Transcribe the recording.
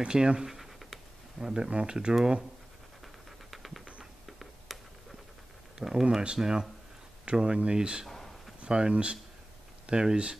Here, a bit more to draw, but almost now drawing these phones. There is